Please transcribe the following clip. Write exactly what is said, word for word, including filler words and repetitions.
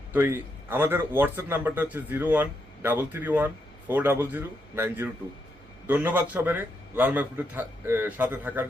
তো এই আমাদের হোয়াটসঅ্যাপ নাম্বারটা হচ্ছে zero one double three one four double zero nine zero two. ধন্যবাদ সবাই লালমাই ফুডের সাথে থাকার।